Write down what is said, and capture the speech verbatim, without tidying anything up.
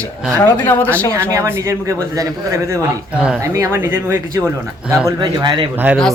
সারাদিন আমাদের আমি আমি আমার নিজের মুখে বলতে জানি, প্রকারের ভেতরে বলি। হ্যাঁ। আমি আমার নিজের মুখে কিছু বলবো না, যা বলবে যে ভাইরাই বলবে। ভাইয়ের।